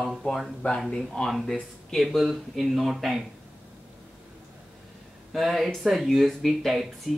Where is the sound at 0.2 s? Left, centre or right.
Left.